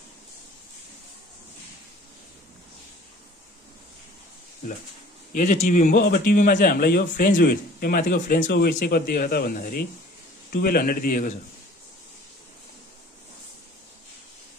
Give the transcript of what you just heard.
ल यो चाहिँ टिबिम भयो। अब टिबीमा चाहिँ हामीलाई यो फ्लेन्ज विड्थ, यो माथिको फ्लेन्जको विड्थ चाहिँ कति दिएको त भन्दाखेरि 1200 दिएको छ।